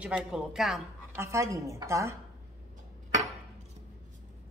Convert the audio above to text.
Gente vai colocar a farinha, tá?